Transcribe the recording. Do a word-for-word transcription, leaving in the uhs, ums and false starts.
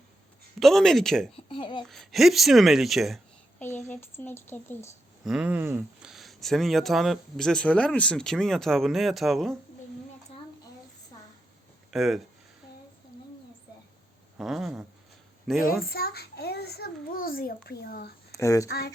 Bu da mı Melike? Evet. Hepsi mi Melike? Hayır, hepsi Melike değil. Hmm. Senin yatağını bize söyler misin? Kimin yatağı bu? Ne yatağı bu? Benim yatağım Elsa. Evet. Elsa'nın yüzü. Ha. Ne o? Elsa, Elsa buz yapıyor. Evet.